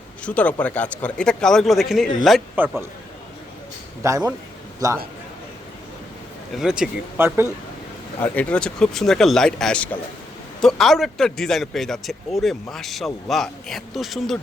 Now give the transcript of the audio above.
সুতার উপরে কাজ করা। এটা কালারগুলো দেখে নিই, light purple, diamond black, এটা হচ্ছে কি পার্পল, আর এটা হচ্ছে খুব সুন্দর একটা light ash colour. তো আরও একটা ডিজাইন পেয়ে যাচ্ছে। ওরে মাশাআল্লাহ, এত সুন্দর।